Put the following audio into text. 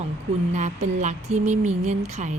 ของคุณนะ เป็นรักที่ไม่มีเงื่อนไข